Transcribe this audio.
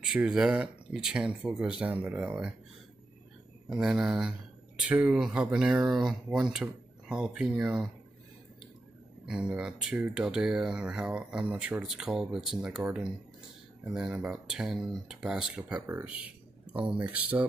Chew that. Each handful goes down, but that way. And then 2 habanero, 1 jalapeno, and 2 Daldea, or how, I'm not sure what it's called, but it's in the garden. And then about 10 Tabasco peppers, all mixed up.